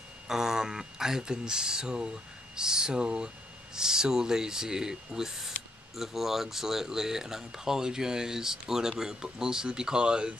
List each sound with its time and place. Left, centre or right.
0.3 s speech: centre